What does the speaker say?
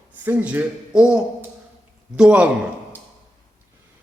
Sence o doğal mı?